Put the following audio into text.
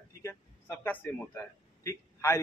ठीक है, सबका सेम होता है, ठीक। हाई।